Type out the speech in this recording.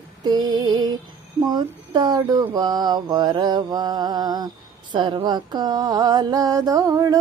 ಮುದ್ದಾಡುವ ವರವ ಸರ್ವಕಾಲದೊಳು.